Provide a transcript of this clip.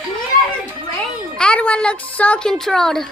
Edwin looks so controlled.